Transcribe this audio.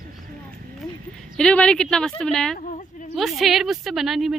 ये देखो मैंने कितना मस्त बनाया। वो शेर मुझसे बना नहीं।